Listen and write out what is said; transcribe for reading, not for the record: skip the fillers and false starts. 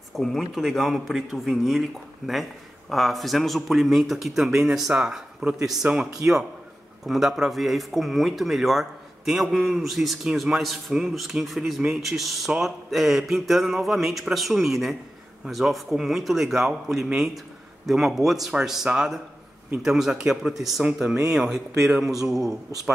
Ficou muito legal no preto vinílico, né? Ah, fizemos o polimento aqui também nessa proteção aqui, ó. Como dá pra ver aí, ficou muito melhor. Tem alguns risquinhos mais fundos que infelizmente só pintando novamente para sumir, né? Mas ó, ficou muito legal o polimento, deu uma boa disfarçada. Pintamos aqui a proteção também, ó, recuperamos os